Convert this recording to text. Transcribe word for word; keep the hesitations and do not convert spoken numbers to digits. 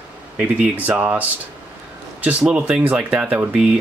Maybe the exhaust. Just little things like that that would be